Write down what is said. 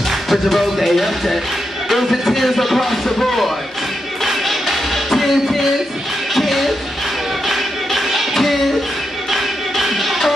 Principal, they upset. It was the tears across the board. Tears, tears, tears, tears.